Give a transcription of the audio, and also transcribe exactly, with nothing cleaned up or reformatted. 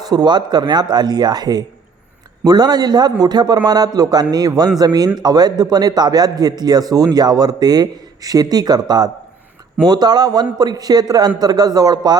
सुरुवात करण्यात आली आहे. बुलढाणा जिल्ह्यात मोठ्या प्रमाणात लोकांनी वन जमीन अवैधपणे ताब्यात घेतली असून यावर ते शेती करतात. मोताळा वन परिक्षेत्र अंतर्गत जवळपास.